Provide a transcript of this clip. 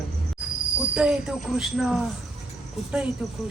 कुठं आहे तो कृष्णा? कुठं आहे तो कृष्णा?